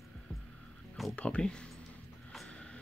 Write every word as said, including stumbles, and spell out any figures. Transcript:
Old puppy.